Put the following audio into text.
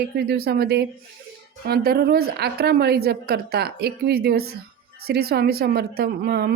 21 दिवसामध्ये दररोज 11 माळी जप करता 21 दिवस श्री स्वामी समर्थ.